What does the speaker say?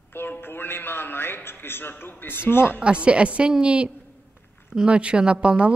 Осенней ночью на полнолуние.